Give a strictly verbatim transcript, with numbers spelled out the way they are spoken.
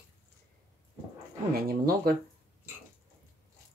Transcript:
У меня немного.